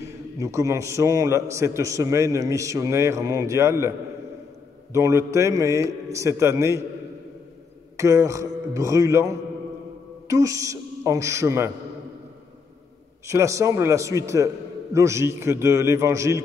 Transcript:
Nous commençons cette semaine missionnaire mondiale dont le thème est cette année « Cœur brûlant, tous en chemin ». Cela semble la suite logique de l'évangile.